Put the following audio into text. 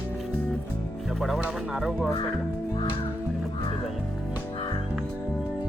तर पटापट आपण नारळ गोळा करूया आणि मग तिथे जाऊया.